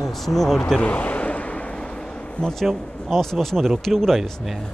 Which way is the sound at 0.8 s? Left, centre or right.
Left.